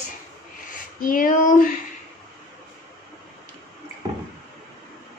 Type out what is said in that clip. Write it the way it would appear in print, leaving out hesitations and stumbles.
You.